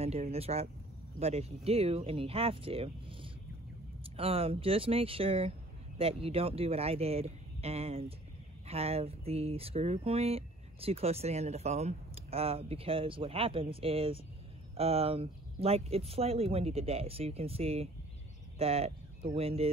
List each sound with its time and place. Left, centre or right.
0.0 s speech: centre